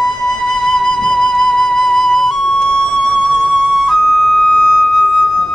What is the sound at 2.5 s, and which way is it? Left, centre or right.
Music, centre.